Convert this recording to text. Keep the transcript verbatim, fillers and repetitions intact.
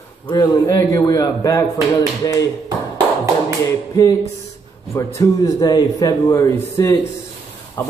Real and Edgar, we are back for another day of N B A picks for Tuesday, February sixth.